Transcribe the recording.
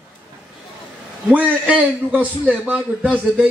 Mwɛ e nuga Sulemanu daze de.